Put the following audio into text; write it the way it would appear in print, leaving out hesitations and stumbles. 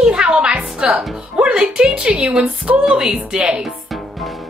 How am I stuck? What are they teaching you in school these days?